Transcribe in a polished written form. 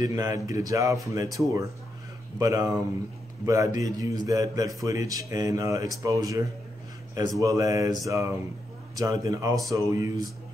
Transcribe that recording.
Did not get a job from that tour, but I did use that footage and exposure, as well as Jonathan also used.